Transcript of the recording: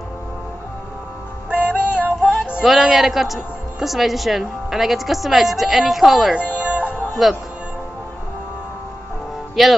Go down here to customization, and I get to customize it to any color. Look. Yellow.